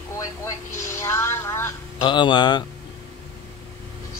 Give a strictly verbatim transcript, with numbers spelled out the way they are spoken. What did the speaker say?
Kue-kue ginian, Mak. Heeh, Mak.